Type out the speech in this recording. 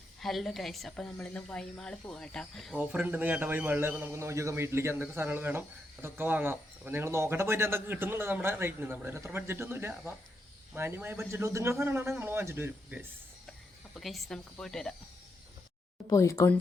Hello guys, അപ്പോൾ നമ്മളിന്ന് Y Mall പോവാട്ടാ. Offer ഉണ്ടെന്ന് കേട്ട വൈമാളിൽ. അപ്പോൾ നമുക്ക് നോക്കി നോക്കാം, വീട്ടിലേക്ക് എന്തൊക്കെ സാധനങ്ങൾ വേണം അതൊക്കെ വാങ്ങാം. അപ്പോൾ നിങ്ങൾ നോക്കട്ടെ പോയിട്ട് എന്തൊക്കെ കിട്ടുന്നുള്ളത് നമ്മുടെ റേറ്റിന്. നമ്മുടെ കയ്യിൽ അത്ര ബഡ്ജറ്റ് ഒന്നുമില്ല. അപ്പോൾ മാന്യമായ ബഡ്ജറ്റ് ഒതുങ്ങുന്ന സാധനങ്ങളാണ് നമ്മൾ വാങ്ങിച്ചിട്ട് വരും ഗൈസ്. അപ്പോൾ ഗൈസ്, നമുക്ക് പോയിട്ട് വരാം. പോയിക്കൊണ്ട്.